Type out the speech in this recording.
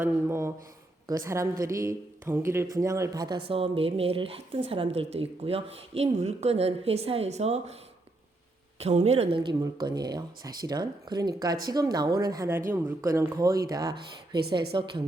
뭐 그 사람들이 동기를 분양을 받아서 매매를 했던 사람들도 있고요. 이 물건은 회사에서 경매로 넘긴 물건이에요, 사실은. 그러니까 지금 나오는 한화리움 물건은 거의 다 회사에서